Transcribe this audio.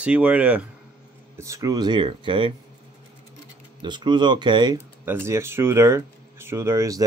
See where it screws here, okay? The screw's okay. That's the extruder. Extruder is